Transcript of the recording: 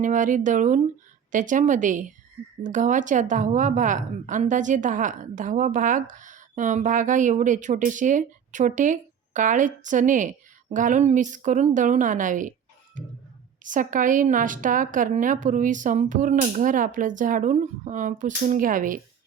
शनिवारी दळून त्याच्यामध्ये गव्हाच्या दहावा अंदाजे दहावा भागा एवढे छोटे काळे चणे घालून मिक्स करून दळून आणावे. सकाळी नाश्ता करण्यापूर्वी संपूर्ण घर आपलं झाडून पुसून घ्यावे.